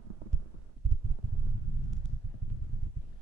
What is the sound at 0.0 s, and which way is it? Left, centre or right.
Heart sounds, right.